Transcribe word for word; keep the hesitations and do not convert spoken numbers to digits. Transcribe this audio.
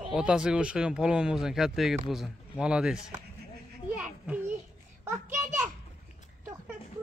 Otasiga o'xshagan polvon bo'lsin, katta yigit bo'lsin. Молодец.